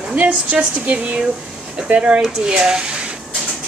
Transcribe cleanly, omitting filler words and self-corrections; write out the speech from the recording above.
And this just to give you a better idea.